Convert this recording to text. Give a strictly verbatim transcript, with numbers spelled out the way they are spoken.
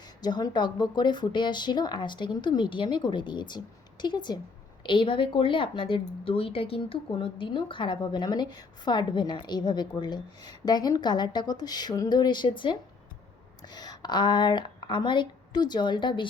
যখন টকবক করে ফুটে আসছিল, আঁচটা কিন্তু মিডিয়ামে করে দিয়েছি, ঠিক আছে? এইভাবে করলে আপনাদের দইটা কিন্তু কোনো দিনও খারাপ হবে না, মানে ফাটবে না এইভাবে করলে। দেখেন কালারটা কত সুন্দর এসেছে। আর আমার একটু জলটা বেশি।